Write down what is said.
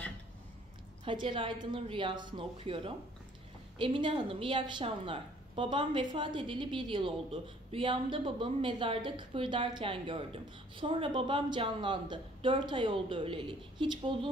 Hacer Aydın'ın rüyasını okuyorum. Emine Hanım, iyi akşamlar. Babam vefat edeli bir yıl oldu. Rüyamda babamı mezarda kıpırdarken gördüm. Sonra babam canlandı. 4 ay oldu öleli. Hiç bozulmadı.